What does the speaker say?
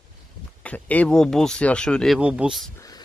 Evobus, ja schön, Evobus.